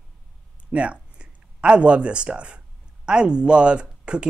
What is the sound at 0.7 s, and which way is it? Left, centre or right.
Speech, right.